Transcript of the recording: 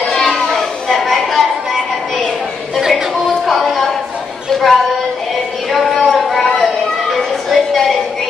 Achievement that my class and I have made. The principal was calling up the Bravos, and if you don't know what a Bravo is, it is a slip that is green.